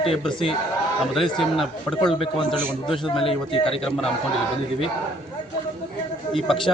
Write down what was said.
ಎಬ್ಬರಿಸಿ ನಮ್ಮ ದಲಿತ ಸಿಎಂನ ಪಡ್ಕೊಳ್ಬೇಕು ಅಂತೇಳಿ ಒಂದು ಉದ್ದೇಶದ ಮೇಲೆ ಇವತ್ತು ಈ ಕಾರ್ಯಕ್ರಮನ ಹಮ್ಮಿಕೊಂಡು ಇಲ್ಲಿ ಬಂದಿದ್ದೀವಿ. ಈ ಪಕ್ಷ.